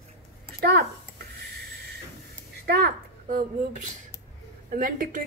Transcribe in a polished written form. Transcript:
Stop! Stop! Oh, whoops. I meant to click.